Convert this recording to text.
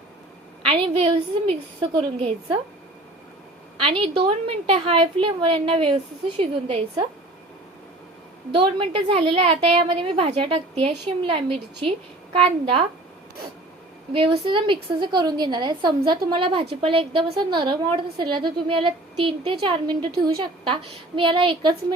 आणि व्यवस्थित मिक्स करून घ्यायचं आणि 2 मिनटं हाय फ्लेमवर यांना व्यवस्थित शिजून द्यायचं. 2 मिनटं झालेलं आहे. आता यामध्ये मी भाज्या टाकते आहे. शिमला मिरची, कांदा व्यवस्थित मिक्स करून घेणार आहे. समजा तुम्हाला भाजीपाला एकदम असं नरम आवडत असेल ना, तर तुम्ही याला 3 ते 4 मिनटं ठेवू शकता. मी याला एकच मिनिट.